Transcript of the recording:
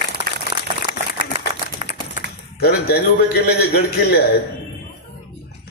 कारण त्यांनी उभे केलेले जे गडकिल्ले आहेत.